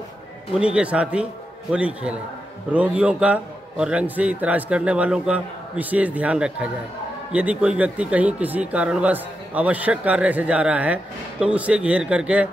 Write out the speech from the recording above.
उन्हीं के साथ ही होली खेलें। रोगियों का और रंग से इतराज़ करने वालों का विशेष ध्यान रखा जाए। यदि कोई व्यक्ति कहीं किसी कारणवश आवश्यक कार्य से जा रहा है तो उसे घेर करके।